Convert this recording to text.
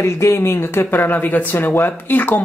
Per il gaming che per la navigazione web. Il